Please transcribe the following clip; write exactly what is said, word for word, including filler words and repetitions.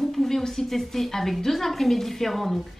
Vous pouvez aussi tester avec deux imprimés différents, donc